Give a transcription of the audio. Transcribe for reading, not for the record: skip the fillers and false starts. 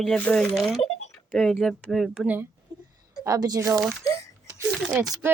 Böyle böyle böyle böyle, bu ne? Abici o. Evet, böyle.